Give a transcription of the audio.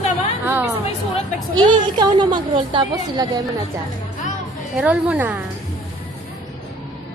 Naman, kasi may sulat, nagsulat. Ikaw na mag-roll tapos ilagay mo na dyan. I-roll mo na.